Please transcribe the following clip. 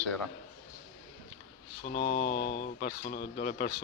Sera. Sono delle persone.